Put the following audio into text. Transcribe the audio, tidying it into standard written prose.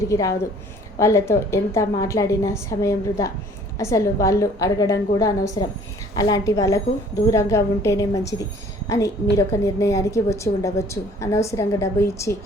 తిరిగి రాదు. వాళ్ళతో ఎంత మాట్లాడినా సమయం వృధా. అసలు వాళ్ళు అడగడం కూడా అనవసరం. అలాంటి వాళ్ళకు దూరంగా ఉంటేనే మంచిది అని మీరు ఒక నిర్ణయానికి వచ్చి ఉండవచ్చు. అనవసరంగా డబ్బు ఇచ్చి.